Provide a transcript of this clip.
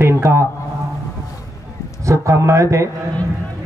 इनका शुभकामनाएं दें।